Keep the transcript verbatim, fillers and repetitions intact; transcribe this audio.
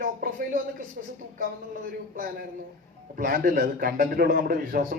Low profile വന്ന് Christmas തൂക്കാമെന്നുള്ളതൊരു plan ആയിരുന്നു. Plan അല്ല, അത് കണ്ടന്റിലുള്ള നമ്മുടെ വിശ്വാസം.